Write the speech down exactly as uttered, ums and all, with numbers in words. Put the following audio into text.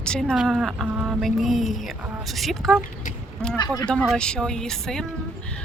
Чина а, мені а, сусідка м, повідомила, що її син.